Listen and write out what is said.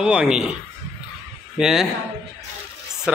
വാങ്ങി.